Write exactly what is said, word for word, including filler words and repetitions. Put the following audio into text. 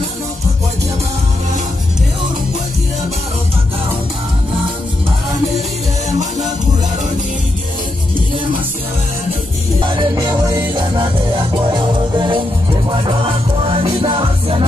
Kwanjia bara nĩ ũru kwanjia bara ũtakahotana maranĩrire mana nguraro nyingĩ irema cia wendo. Arĩ nĩ wĩigana thĩ yakwa yothe, nĩ Mwendwa wakwa nyina wa ciana.